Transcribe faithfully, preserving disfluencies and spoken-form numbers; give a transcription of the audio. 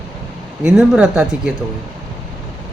વિનમ્રતાથી કહેતો હોય.